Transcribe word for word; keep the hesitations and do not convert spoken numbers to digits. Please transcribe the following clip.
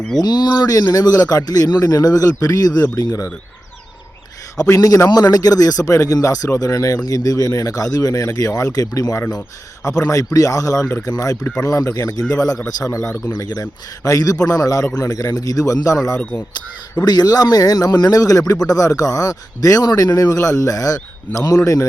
உங்களுடைய நினைவுகளை காட்டிலும் என்னுடைய நினைவுகள் பெரியது அப்படிங்கிறாரு. அப்போ இன்றைக்கி நம்ம நினைக்கிறது, ஏசப்பா எனக்கு இந்த ஆசீர்வாதம் வேணும், எனக்கு இது வேணும், எனக்கு அது வேணும், எனக்கு என் வாழ்க்கை எப்படி மாறணும், அப்புறம் நான் இப்படி ஆகலான்னு இருக்கேன், நான் இப்படி பண்ணலான்னு இருக்கேன், எனக்கு இந்த வேலை கிடச்சா நல்லாயிருக்கும்னு நினைக்கிறேன், நான் இது பண்ணால் நல்லாயிருக்கும்னு நினைக்கிறேன், எனக்கு இது வந்தால் நல்லாயிருக்கும், இப்படி எல்லாமே நம்ம நினைவுகள் எப்படிப்பட்டதாக இருக்கான்? தேவனுடைய நினைவுகளாக அல்ல, நம்மளுடைய நினைவு.